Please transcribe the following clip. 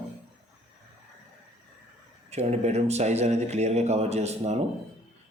చూడండి, bedroom size అనేది క్లియర్గా కవర్ చేస్తున్నాను.